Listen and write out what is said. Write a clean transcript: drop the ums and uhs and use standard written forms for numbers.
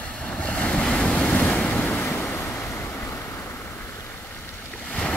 (no speech)